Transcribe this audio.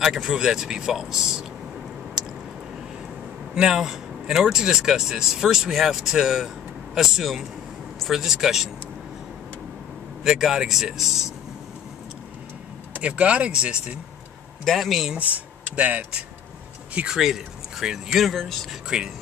I can prove that to be false. Now, in order to discuss this, first we have to assume for the discussion that God exists. If God existed, that means that He created the universe, created